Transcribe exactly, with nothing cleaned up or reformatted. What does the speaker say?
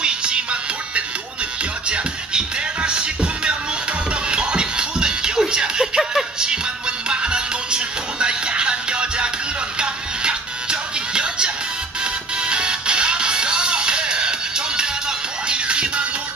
보이지만 놀 땐 노는 여자, 이때다 싶으면 묶었던 머리 푸는 여자, 가렸지만 웬만한 노출보다 야한 여자, 그런 감각적인 여자. 나는 선어해. 점잖아 보이지만 놀.